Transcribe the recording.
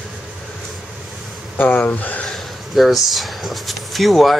There's a few